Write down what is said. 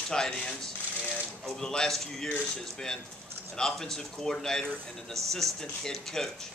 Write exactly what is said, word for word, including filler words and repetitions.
Tight ends, and over the last few years has been an offensive coordinator and an assistant head coach.